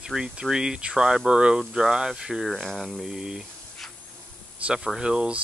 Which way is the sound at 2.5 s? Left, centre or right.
Centre.